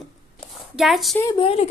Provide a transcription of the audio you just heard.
Gerçeği böyle.